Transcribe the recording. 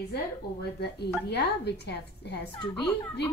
Razor over the area which has to be removed.